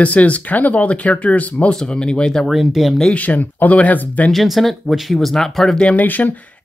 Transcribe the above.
This is kind of all the characters, most of them anyway, that were in Damnation, although it has Vengeance in it, which he was not part of Damnation.